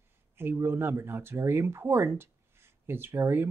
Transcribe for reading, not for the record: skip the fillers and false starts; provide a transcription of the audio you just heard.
A real number. Now it's very important.